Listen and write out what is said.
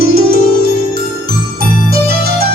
(no speech)